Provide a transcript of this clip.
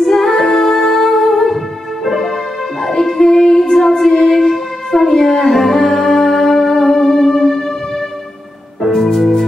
Dauw. Maar ik weet dat ik van je hou.